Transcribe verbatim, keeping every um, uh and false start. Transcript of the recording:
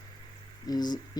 Із.